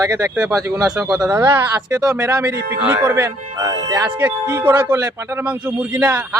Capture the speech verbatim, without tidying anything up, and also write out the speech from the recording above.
তাকে দেখতে পাচ্ছি, ওনার সঙ্গে কথা। দাদা, আজকে তো মেরামেরি পিকনিক করবেন, তে আজকে কি করা করলে, পাঁঠার মাংস, মুরগি না?